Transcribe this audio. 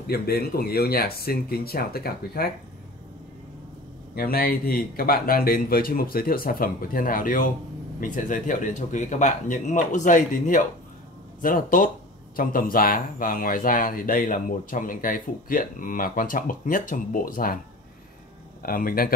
Điểm đến của người yêu nhạc xin kính chào tất cả quý khách. Ngày hôm nay thì các bạn đang đến với chuyên mục giới thiệu sản phẩm của Thiên Hà Audio. Mình sẽ giới thiệu đến cho quý vị các bạn những mẫu dây tín hiệu rất là tốt trong tầm giá, và ngoài ra thì đây là một trong những cái phụ kiện mà quan trọng bậc nhất trong bộ dàn. Mình đang